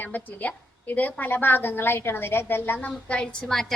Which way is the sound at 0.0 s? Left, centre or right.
Left.